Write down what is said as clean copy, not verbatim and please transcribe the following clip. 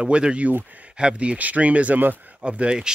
Whether you have the extremism of the